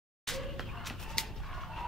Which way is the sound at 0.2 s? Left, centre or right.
Centre.